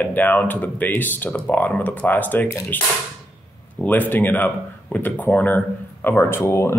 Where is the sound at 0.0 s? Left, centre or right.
Left.